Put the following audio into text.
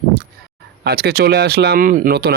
আজকে চলে আসলাম নতুন।